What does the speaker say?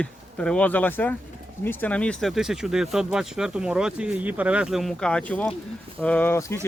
Перевозилася з місця на місце. В 1924 році її перевезли в Мукачево, оскільки